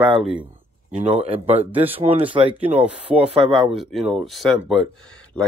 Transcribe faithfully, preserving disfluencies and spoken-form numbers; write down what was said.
Value, you know, and but this one is like, you know, four or five hours, you know, scent, but like.